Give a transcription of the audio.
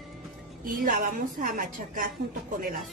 Y la vamos a machacar junto con el azúcar.